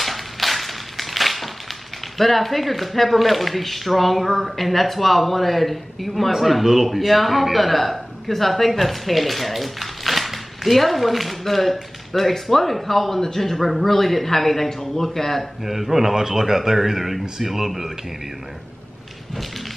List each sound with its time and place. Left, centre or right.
0.0 s a sound: centre
6.4 s a man's voice: centre
15.6 s speech: centre